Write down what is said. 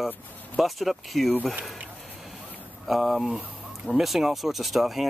Busted up cube. We're missing all sorts of stuff.